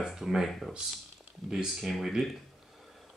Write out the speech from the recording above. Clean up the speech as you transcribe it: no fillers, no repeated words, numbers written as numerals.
Have to make those. This came with it.